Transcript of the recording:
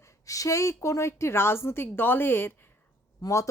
সেই কোনো একটি রাজনৈতিক দলের মত।